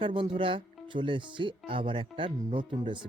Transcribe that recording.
নমস্কার বন্ধুরা, চলে এসেছি আবার একটা নতুন রেসিপি।